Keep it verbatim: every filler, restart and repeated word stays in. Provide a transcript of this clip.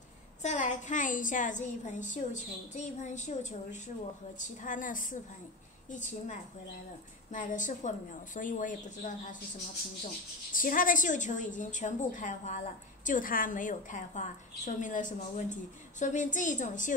再来看一下这一盆绣球，这一盆绣球是我和其他那四盆一起买回来的，买的是混苗，所以我也不知道它是什么品种。其他的绣球已经全部开花了，就它没有开花，说明了什么问题？说明这种绣。